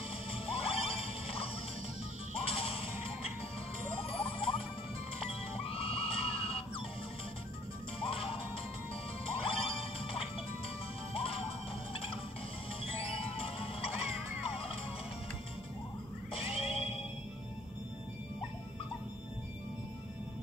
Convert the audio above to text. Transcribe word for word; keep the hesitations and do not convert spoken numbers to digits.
(no speech)